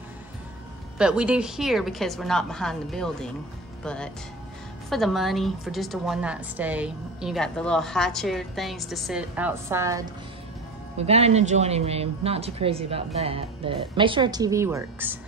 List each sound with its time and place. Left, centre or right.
0.9 s a woman's voice: centre